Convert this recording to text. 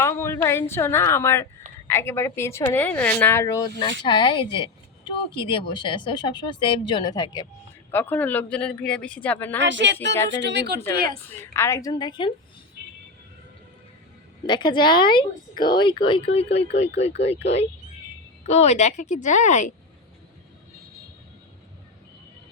অমূল vine সোনা আমার একেবারে পেছনে, না রোদ না ছায়া, এই যে চৌকি দিয়ে বসে আছে। ও সবসময় সেফ জোনে থাকে, কখনো লোকজনের ভিড়ে বেশি যাবে না, বেশি গ্যাদারিং এ যাবে না। আর একজন দেখেন, দেখা যায় কই কই কই কই কই কই কই কই কই, দেখা কি যায়?